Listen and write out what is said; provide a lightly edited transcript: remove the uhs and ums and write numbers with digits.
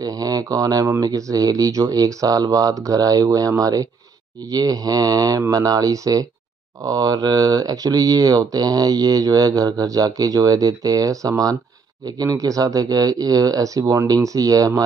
हैं कौन है मम्मी की सहेली जो एक साल बाद घर आए हुए हैं हमारे। ये हैं मनाली से। और एक्चुअली ये होते हैं, ये जो है घर घर जाके जो है देते हैं सामान, लेकिन इनके साथ एक ऐसी बॉन्डिंग सी है हमारी।